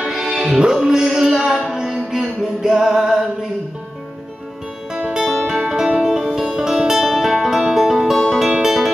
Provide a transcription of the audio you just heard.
Love me, like me, give me, guide me.